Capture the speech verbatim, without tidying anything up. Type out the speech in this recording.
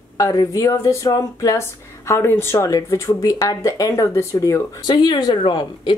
A review of this ROM plus how to install it, which would be at the end of this video. So here's a ROM. It